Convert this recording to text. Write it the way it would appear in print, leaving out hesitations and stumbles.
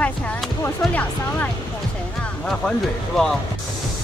块钱，你跟我说2、3万，你哄谁呢？你还还嘴是吧？